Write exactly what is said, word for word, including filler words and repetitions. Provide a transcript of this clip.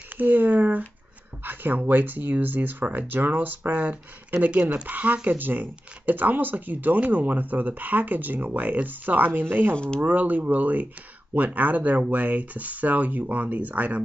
Here. I can't wait to use these for a journal spread. And again, the packaging, it's almost like you don't even want to throw the packaging away. It's so, I mean, they have really, really went out of their way to sell you on these items.